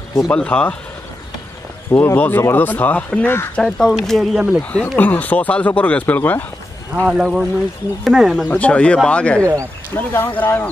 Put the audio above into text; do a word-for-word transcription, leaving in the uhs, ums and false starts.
वो पल था वो बहुत ज़बरदस्त था। अपने चाहे तो उनके एरिया में लगते हैं। सौ साल से ऊपर हो गया इस पेड़ को है। हाँ लगभग में है। अच्छा ये बाग है। मैंने।